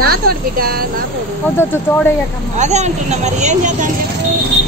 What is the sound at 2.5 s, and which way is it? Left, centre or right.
Speech, right.